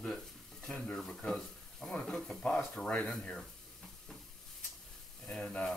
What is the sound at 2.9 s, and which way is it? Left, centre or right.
Speech, centre.